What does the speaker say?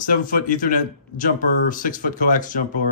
7-foot Ethernet jumper, 6-foot coax jumper,